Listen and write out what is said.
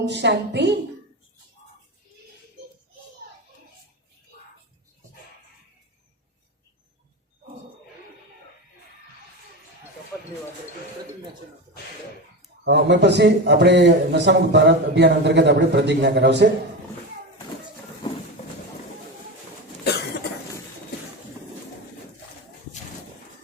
શાંતિ. અમે પછી આપણે નશામુક્ત ભારત અભિયાન અંતર્ગત આપણે પ્રતિજ્ઞા કરાવશે.